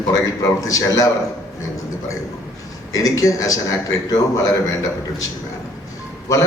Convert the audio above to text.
പുറകിൽ പ്രവർത്തിച്ച എല്ലാവർക്കും ഞാൻ നന്ദി പറയുന്നു. എനിക്ക് as an actor ഏറ്റവും വളരെ വേണ്ടപ്പെട്ട ഒരു സിനിമയാണ്. വളരെ.